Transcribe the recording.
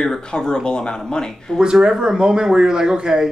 Recoverable amount of money. But was there ever a moment where you're like, okay,